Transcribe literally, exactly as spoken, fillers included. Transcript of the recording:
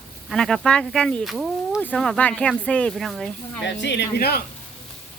อันนั้นก็ป้าคือกันอีกโอ้ยสมบัติบ้านแคมเซ่พี่น้องเอ้ย แบบซี่เลยพี่น้อง